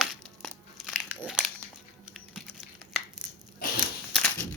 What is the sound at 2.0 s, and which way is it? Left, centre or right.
Typing, centre.